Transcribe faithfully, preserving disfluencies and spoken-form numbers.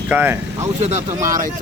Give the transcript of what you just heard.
काय? औषधाचं मारायचं.